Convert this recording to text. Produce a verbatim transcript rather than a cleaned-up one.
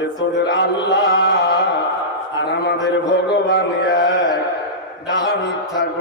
তোদের আল্লাহ আর আমাদের ভগবান এক, ডাহা মিথ্যা।